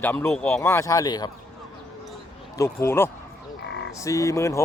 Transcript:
ดำลูกออกมาชาลีครับ ลูกผูเนาะ46,000